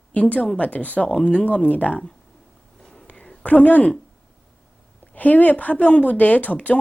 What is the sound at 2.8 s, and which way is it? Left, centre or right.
Whispering, centre.